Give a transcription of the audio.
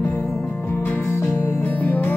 Newborn Savior.